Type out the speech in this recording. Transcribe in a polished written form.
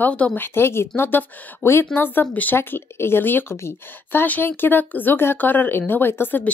فوضى ومحتاج يتنظف ويتنظم بشكل يليق بيه. فعشان كده زوجها قرر ان هو يتصل.